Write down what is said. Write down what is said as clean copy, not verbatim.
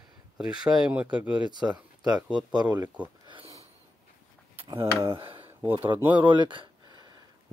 Решаемый, как говорится. Так, вот по ролику. Вот родной ролик.